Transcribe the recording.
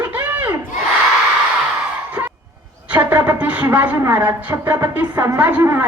Chhatrapati Shivaji Maharaj, Chhatrapati Sambhaji Maharaj.